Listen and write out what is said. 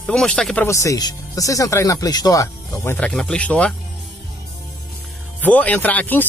Eu vou mostrar aqui pra vocês. Se vocês entrarem na Play Store, então eu vou entrar aqui na Play Store. Vou entrar aqui em